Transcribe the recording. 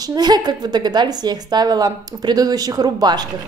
Как вы догадались, я их ставила в предыдущих рубашках.